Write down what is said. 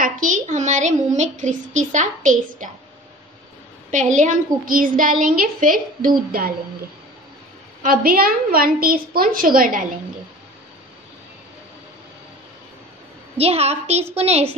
ताकि हमारे मुंह में क्रिस्पी सा टेस्ट आए। पहले हम कुकीज़ डालेंगे, फिर दूध डालेंगे। अभी हम 1 टीस्पून शुगर डालेंगे। ये हाफ टी स्पून है।